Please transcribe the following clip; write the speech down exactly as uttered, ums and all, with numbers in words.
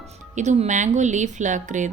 ಇದು mango leaf ಲಾಕ್ರಿ.